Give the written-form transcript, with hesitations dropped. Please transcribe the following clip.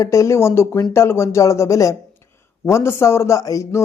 ಮಾರುಕಟ್ಟೆಯಲ್ಲಿ ಒಂದು ಕ್ವಿಂಟಾಲ್ ಗೊಂಜಾಳದ ಬೆಲೆ 1500.